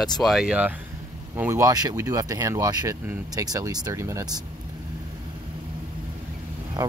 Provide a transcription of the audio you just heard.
That's why when we wash it, we do have to hand wash it, and it takes at least 30 minutes. All